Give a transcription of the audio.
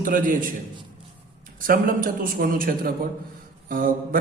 સૂત્ર જે છે સમલંબ ચતુષ્કોણનું ક્ષેત્રફળ.